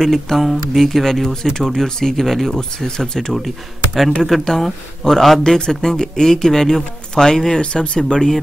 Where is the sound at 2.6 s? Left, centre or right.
Left.